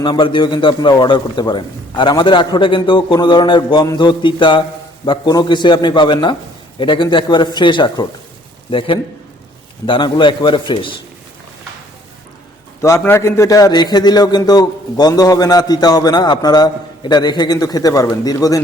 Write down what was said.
Number দিয়েও কিন্তু আপনারা অর্ডার করতে পারেন। আর আমাদের আখরোটে কিন্তু কোনো ধরনের গন্ধ, তিতা বা কোনো কিছুই আপনি পাবেন না। এটা কিন্তু একেবারে ফ্রেশ আখরোট। দেখেন দানাগুলো একেবারে ফ্রেশ। তো আপনারা কিন্তু এটা রেখে দিলেও কিন্তু গন্ধ হবে না, তিতা হবে না। আপনারা এটা রেখে কিন্তু খেতে পারবেন দীর্ঘদিন।